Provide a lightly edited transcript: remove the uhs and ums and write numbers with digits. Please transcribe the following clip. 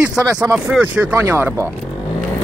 Visszaveszem a felső kanyarba.